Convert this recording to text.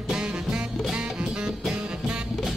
(no speech)